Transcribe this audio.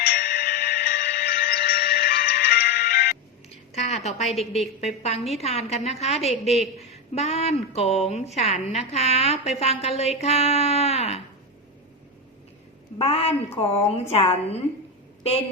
ค่ะ ต่อไปเด็กๆ ไปฟังนิทานกันนะคะ เด็กๆ บ้านของฉันนะคะ ไปฟังกันเลยค่ะ บ้านของฉันเป็น